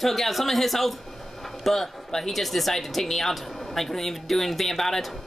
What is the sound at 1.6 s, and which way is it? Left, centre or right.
Speech, centre.